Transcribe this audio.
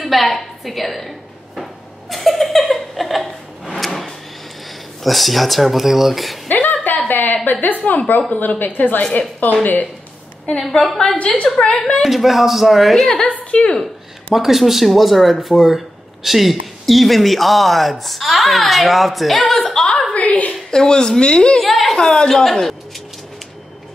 Back together. Let's see how terrible they look. They're not that bad, but this one broke a little bit because like it folded and it broke my gingerbread man. Gingerbread house is alright. Yeah, that's cute. My Christmas tree was alright before she evened the odds and dropped it. It was Aubrey. It was me? Yes. How did I drop it?